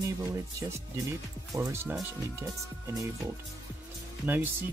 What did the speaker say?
Enable it, just delete forward slash and it gets enabled. Now you see